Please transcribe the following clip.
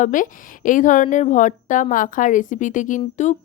হবে। এই ধরনের ভর্তা মাখা রেসিপিতে কিন্তু।